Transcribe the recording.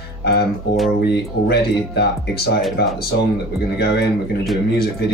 Or are we already that excited about the song that we're going to go in, we're going to do a music video?